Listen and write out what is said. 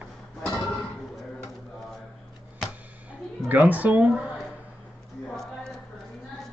Guentzel.